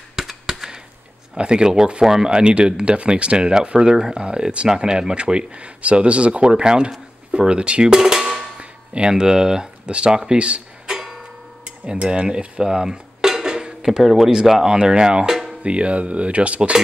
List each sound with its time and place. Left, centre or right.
0.1 s a sound: centre
1.3 s speech: right
7.9 s drum: centre
8.5 s a sound: right
9.2 s speech: centre
10.9 s music: centre
11.8 s cutlery: right
14.0 s speech: centre
15.6 s speech: right